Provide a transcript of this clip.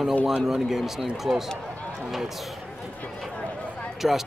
O-line running game. It's not even close. It's drastic.